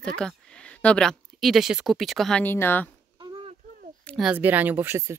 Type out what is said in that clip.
Taka. Dobra, idę się skupić, kochani, na zbieraniu, bo wszyscy.